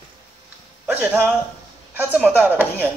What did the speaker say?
而且它这么大的平原。